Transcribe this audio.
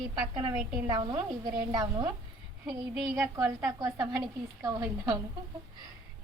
ఈ పక్కన పెట్టింది అవును, ఇవి రెండు అవును. ఇది ఇక కొలత కోసం అని తీసుకుపోయింది అవును.